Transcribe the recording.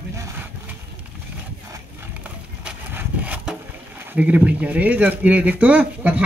देख रे भैया रे, जल्दी रे, देख तो कथा।